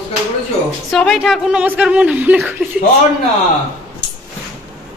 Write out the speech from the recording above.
সবাই ঠাকুর নমস্কার মনে মনে করেছে। না।